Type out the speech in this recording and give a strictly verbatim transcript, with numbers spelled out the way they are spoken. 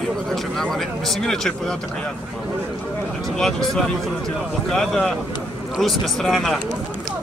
Dakle, nama ne, mislim, inače je podataka jako malo. Dakle, vlada u stvari informativna blokada, ruska strana.